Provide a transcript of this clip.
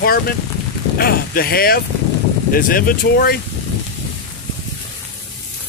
Department to have as inventory.